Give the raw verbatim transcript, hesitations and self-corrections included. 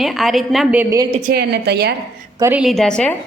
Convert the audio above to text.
આ રીતના બે બેલ્ટ છે એને તૈયાર કરી લીધા છે.